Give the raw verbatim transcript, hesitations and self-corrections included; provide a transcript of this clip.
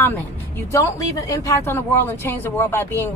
You don't leave an impact on the world and change the world by being